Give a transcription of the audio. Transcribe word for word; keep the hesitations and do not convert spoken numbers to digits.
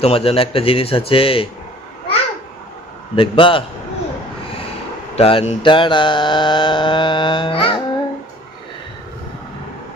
তোমার জন্য একটা জিনিস আছে, দেখবা? টান টানা।